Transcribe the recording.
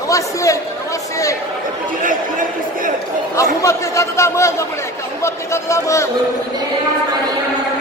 Não aceita, não aceita. Direito, direito, esquerdo. Arruma a pegada da manga, moleque. Arruma a pegada da manga.